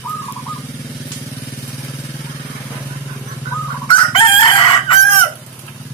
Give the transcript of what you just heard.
(no speech)